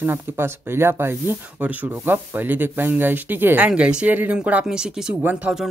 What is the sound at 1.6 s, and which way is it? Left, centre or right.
Speech, right.